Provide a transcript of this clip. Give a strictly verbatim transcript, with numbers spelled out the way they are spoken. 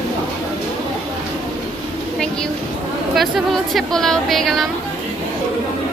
Thank you. First of all হচ্ছে পোলাও পেয়ে গেলাম।